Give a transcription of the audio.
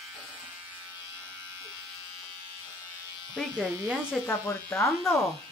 Uy, qué bien se está portando.